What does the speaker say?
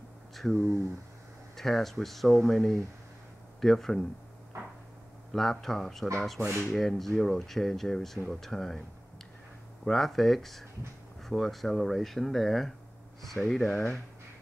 To test with so many different laptops, so that's why the N0 change every single time. Graphics, full acceleration there, SATA.